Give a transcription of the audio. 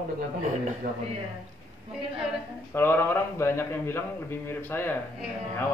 Udah kelihatan belum mirip siapa nih? Iya. Mungkin alasan. Kalau orang-orang banyak yang bilang lebih mirip saya. Iya. Ya.